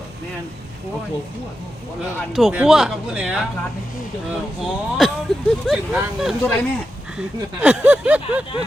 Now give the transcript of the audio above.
แม่น เอาถั่วคั่ว ถั่วคั่ว ก็พูดแล้ว อากาศในตู้จะ หอมทุกสิ่งทาง ถุงเท่าไหร่แม่